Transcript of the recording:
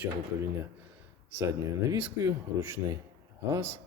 Управління задньою навіскою, ручний газ.